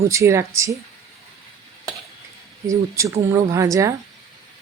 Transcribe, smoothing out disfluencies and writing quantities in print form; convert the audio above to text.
গুছিয়ে রাখছি। এই যে উচ্ছে কুমড়ো ভাজা।